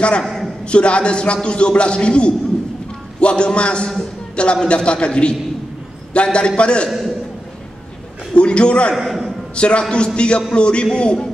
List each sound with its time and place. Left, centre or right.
0.2 s a sound: centre
0.7 s a man's voice: left
8.4 s a man's voice: left
8.9 s a man's voice: centre
9.6 s a man's voice: left